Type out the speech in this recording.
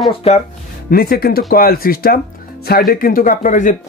চমৎকার, নিচে কিন্তু কয়েল সিস্টেম, সাইডে কিন্তু আপনার এই যে